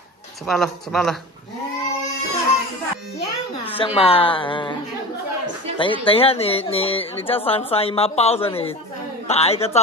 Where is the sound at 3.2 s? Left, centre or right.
Centre.